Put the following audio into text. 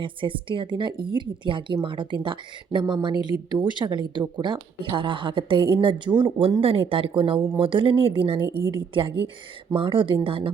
ಷಷ್ಠಿಯ ದಿನ ಈ ರೀತಿಯಾಗಿ ಮಾಡೋದ್ರಿಂದ ನಮ್ಮ ಮನೆಯಲ್ಲಿ ದೋಷಗಳಿದ್ರೂ ಕೂಡ ಪರಿಹಾರ ಆಗುತ್ತೆ. ಇನ್ನು ಜೂನ್ 1ನೇ ತಾರೀಕು ನಾವು ಮೊದಲನೇ ದಿನನೇ ಈ ರೀತಿಯಾಗಿ ಮಾಡೋದ್ರಿಂದ ನಮ್ಮ